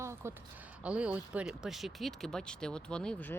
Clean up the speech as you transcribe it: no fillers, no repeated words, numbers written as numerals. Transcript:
от. Але ось перші квітки, бачите, от вони вже.